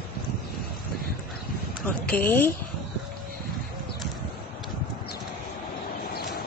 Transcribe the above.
Okay.